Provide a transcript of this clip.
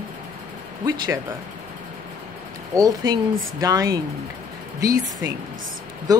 Whichever. All things dying, these things,